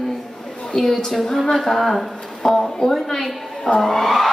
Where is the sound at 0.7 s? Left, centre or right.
Centre.